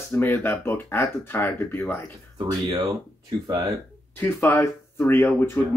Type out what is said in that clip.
Estimated that book at the time to be like 30, 25. 25, 30, which would